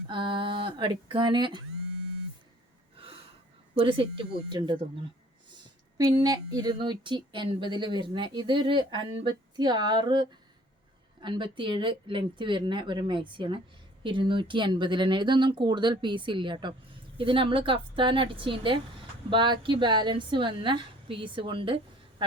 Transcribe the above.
അടിക്കാൻ ഒരു സെറ്റ് പോയിട്ടുണ്ട് തോന്നണം. പിന്നെ 280-ൽ വരുന്ന ഇതൊരു 56 57 ലെങ്ത്ത് വരുന്ന ഒരു മാക്സിയാണ്. 280-ൽ തന്നെ. ഇതൊന്നും കൂടുതൽ പീസ് ഇല്ല കേട്ടോ. ഇത് നമ്മൾ കഫ്താൻ അടിച്ചതിന്റെ ബാക്കി ബാലൻസ് വന്ന പീസ് കൊണ്ട്.